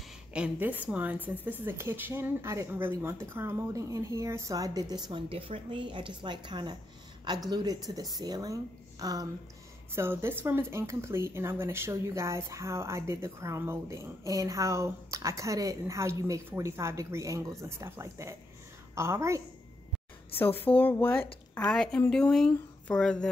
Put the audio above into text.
And this one, since this is a kitchen, I didn't really want the crown molding in here, so I did this one differently. I just like kind of, I glued it to the ceiling. So this room is incomplete, and I'm going to show you guys how I did the crown molding and how I cut it and how you make 45-degree angles and stuff like that. All right. So for what I am doing for the